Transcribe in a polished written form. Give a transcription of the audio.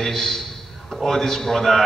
All these brother.